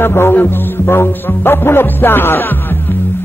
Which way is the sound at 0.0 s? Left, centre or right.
Left.